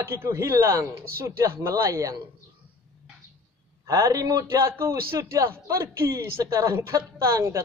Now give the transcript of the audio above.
Pagiku hilang, sudah melayang. Hari mudaku sudah pergi, sekarang petang.